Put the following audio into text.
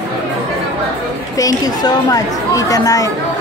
Thank you so much, Itanaia.